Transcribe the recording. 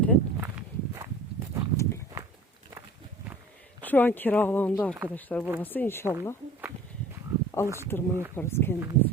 Şu an kiralandı arkadaşlar burası. İnşallah alıştırma yaparız kendimize.